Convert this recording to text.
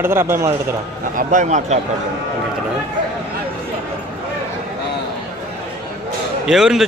మాట్లాడతారా, అబ్బాయి మాట్లాడతారా? అబ్బాయి మాట్లాడతాడు. ఏ ఊరు నుంచి?